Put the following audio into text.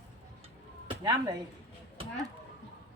ยามใด นะ